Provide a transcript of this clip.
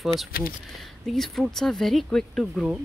First fruit. These fruits are very quick to grow.